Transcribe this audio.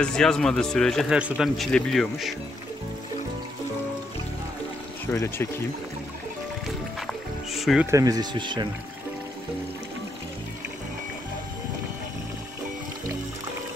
Yazmadığı sürece her sudan içilebiliyormuş. Şöyle çekeyim. Suyu temiz İsviçre'nin.